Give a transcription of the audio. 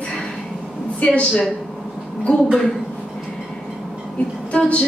Те же губы и тот же.